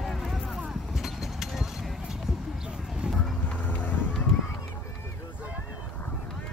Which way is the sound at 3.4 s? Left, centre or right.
Left.